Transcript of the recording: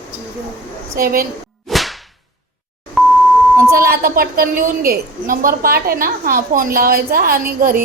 0. 7. चला, आता पटकन लिहून घे. नंबर पाठ आहे ना? हा फोन लावायचा आणि घरी.